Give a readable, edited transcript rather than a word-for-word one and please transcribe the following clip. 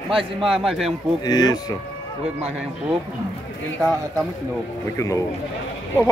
Mais velho um pouco. Isso. O borrego mais velho um pouco. Ele tá muito novo. Muito novo.